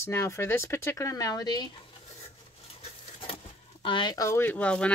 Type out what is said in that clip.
Now for this particular melody, I always, well, when